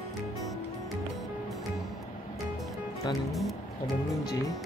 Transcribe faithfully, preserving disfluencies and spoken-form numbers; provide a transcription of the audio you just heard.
일단은 뭐 먹는지.